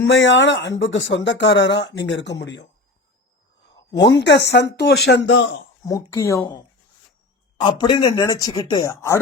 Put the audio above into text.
உண்மையான அன்புக்கு சொந்தக்காரரா நீங்க இருக்க முடியும். உங்க சந்தோஷம்தான் முக்கியம் அப்படின்னு நினைச்சுக்கிட்டு.